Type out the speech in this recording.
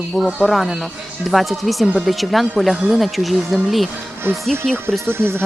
Було поранено. 28 бердичівлян полягли на чужій землі. Усіх їх присутні.